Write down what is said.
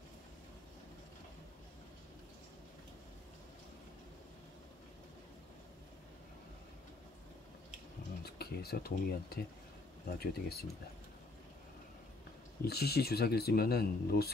이렇게 해서 도미한테 놔줘야 되겠습니다. 2cc 주사기를 쓰면은 노스.